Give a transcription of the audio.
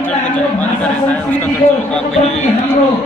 पानी का रहता है, उसका खर्चा होगा आपका ये।